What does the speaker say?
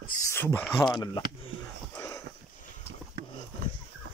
सुभान अल्लाह।